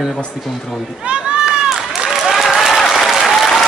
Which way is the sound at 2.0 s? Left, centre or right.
Centre.